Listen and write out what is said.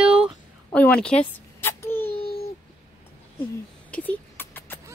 Oh, you want a kiss? Kissy?